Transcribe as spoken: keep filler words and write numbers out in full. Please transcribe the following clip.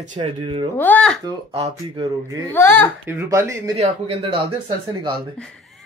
अच्छे एडिटर हो तो आप ही करोगे। रूपाली मेरी आंखों के अंदर डाल दे, सर से निकाल दे।